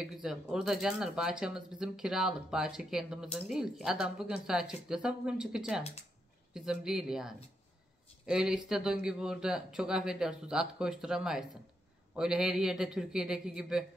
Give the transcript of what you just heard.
Güzel. Orada canlar bahçemiz bizim kiralık. Bahçe kendimizin değil ki. Adam bugün saat çık diyorsa bugün çıkacağım. Bizim değil yani. Öyle istediğin gibi orada çok affedersiniz at koşturamayısın. Öyle her yerde Türkiye'deki gibi.